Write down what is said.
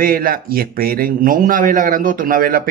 Vela y esperen, no una vela grandota, una vela